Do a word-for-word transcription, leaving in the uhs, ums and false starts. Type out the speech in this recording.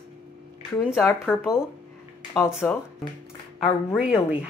Prunes are purple also, are really